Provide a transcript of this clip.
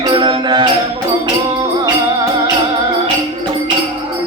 குழந்தை.